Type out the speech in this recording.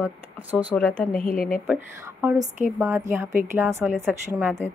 बहुत अफसोस हो रहा था नहीं लेने पर। और उसके बाद यहाँ पे ग्लास वाले सेक्शन में आते हैं।